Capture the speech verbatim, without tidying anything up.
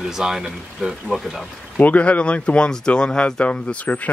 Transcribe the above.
Design and the look of them. We'll go ahead and link the ones Dylan has down in the description.